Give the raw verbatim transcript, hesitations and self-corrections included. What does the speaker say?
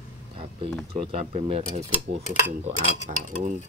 Cabai hijau, cabai merah itu khusus untuk apa? Untuk